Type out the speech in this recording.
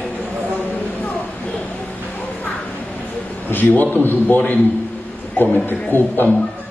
Životom žuborim u kome te kupam.